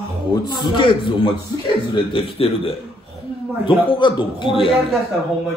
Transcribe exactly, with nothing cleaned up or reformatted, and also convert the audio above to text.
こいつすげえず、お前すげえずれてきてるで。どこがドッキリやねん。これやりだしたらほんまに。